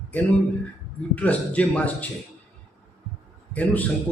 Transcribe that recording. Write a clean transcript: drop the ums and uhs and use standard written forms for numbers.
એનું યુટ્રસ જે માસ છે એનું સંકોચન.